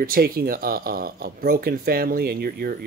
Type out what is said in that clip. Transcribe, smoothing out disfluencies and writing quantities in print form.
You're taking a broken family and you're